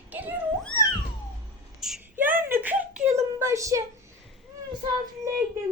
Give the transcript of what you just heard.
Geliyorum. Yani 40 yılın başı misafirliğe gidelim.